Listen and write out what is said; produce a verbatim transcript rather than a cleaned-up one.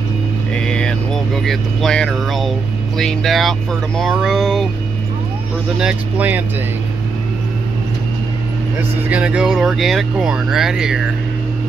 And we'll go get the planter all cleaned out for tomorrow for the next planting. This is gonna go to organic corn right here.